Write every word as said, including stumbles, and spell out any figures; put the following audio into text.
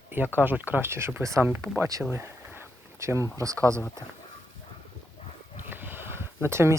Як кажуть, краще, щоб ви самі побачили, чим розказувати. На цьому.